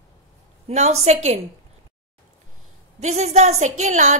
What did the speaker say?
Now second, this is the second large.